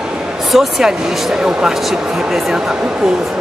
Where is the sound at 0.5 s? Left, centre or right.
Centre.